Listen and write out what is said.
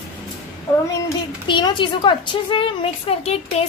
और हम इन तीनों चीज़ों को अच्छे से मिक्स करके एक पेस्ट।